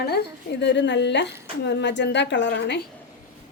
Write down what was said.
ഇതൊരു നല്ല മജന്ത കളറാണേ.